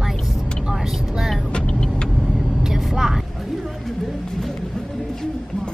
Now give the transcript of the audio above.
Are slow to fly.